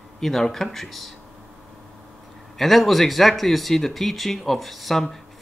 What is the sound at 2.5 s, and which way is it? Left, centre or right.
Speech, centre.